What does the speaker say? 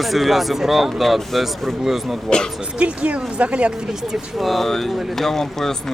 Я зібрав, да, десь приблизно 20. Скільки взагалі активістів опитували людей? Я вам поясню.